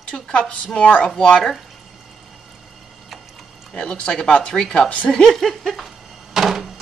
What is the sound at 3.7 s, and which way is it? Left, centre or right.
Speech, centre.